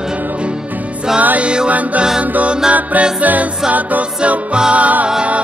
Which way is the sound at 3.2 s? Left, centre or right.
Right.